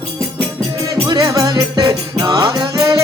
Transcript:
കുരവകെട്ട് നാഗങ്ങളെ.